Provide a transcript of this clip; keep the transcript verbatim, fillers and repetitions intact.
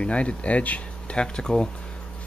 United Edge Tactical.